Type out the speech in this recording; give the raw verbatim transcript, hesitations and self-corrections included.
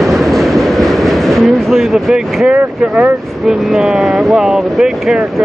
Usually the big character art's been, uh, well, the big character